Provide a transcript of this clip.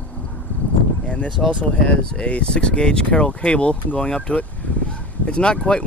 And this also has a 6-gauge Carroll cable going up to it. It's not quite